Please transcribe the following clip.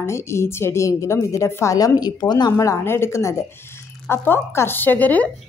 ഈ ചെടിയെങ്കിലും ഇതിന്റെ ഫലം ഇപ്പോൾ നമ്മളാണ് എടുക്കുന്നത്. അപ്പോൾ കർഷകർ.